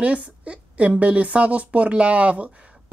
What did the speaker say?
Embelesados por la